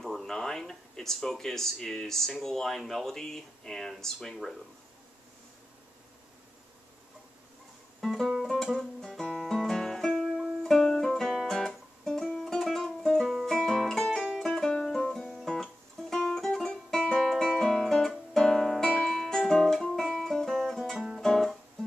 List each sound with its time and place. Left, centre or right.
0.0 s a sound: centre
2.4 s speech: centre
8.0 s music: centre